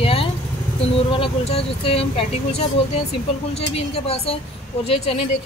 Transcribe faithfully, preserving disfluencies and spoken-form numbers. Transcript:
है तंदूर वाला कुलचा, जिसे हम पैटी कुलचा बोलते हैं। सिंपल कुलचे भी इनके पास है। और ये चने देखिए।